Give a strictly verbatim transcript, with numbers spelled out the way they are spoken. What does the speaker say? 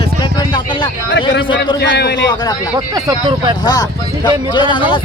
Subscribe करून दादाला सत्तर रुपयात फक्त आपला. फक्त सत्तर रुपयात. हा, जे दादाला.